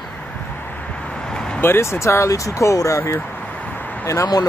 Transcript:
But it's entirely too cold out here, and I'm on the